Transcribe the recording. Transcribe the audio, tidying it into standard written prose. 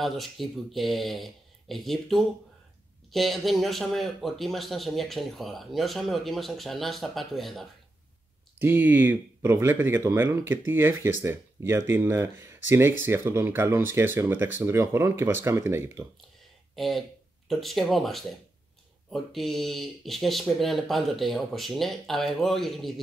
Ελλάδος, Κύπρου και Αιγύπτου και δεν νιώσαμε ότι ήμασταν σε μια ξένη χώρα. Νιώσαμε ότι ήμασταν ξανά στα πάτρια έδαφη. Τι προβλέπετε για το μέλλον και τι εύχεστε για την συνέχιση αυτών των καλών σχέσεων μεταξύ των τριών χωρών και βασικά με την Αίγυπτο; Το τι σκεφτόμαστε. Ότι οι σχέσεις πρέπει να είναι πάντοτε όπως είναι, αλλά εγώ η